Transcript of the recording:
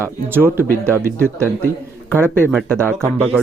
ಜೋತು ಬಿದ್ದ ವಿದ್ಯುತ್ ತಂತಿ, ಕಳಪೆ ಮಟ್ಟದ ಕಂಬಗಳು.